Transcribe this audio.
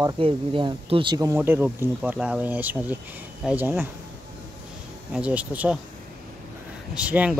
अर्कै यहाँ तुलसीको मोटै रोपिदिनु पर्ला अब यहाँ यसमा चाहिँ गाइज होइन। यहाँ चाहिँ यस्तो छ। श्रेयाङ।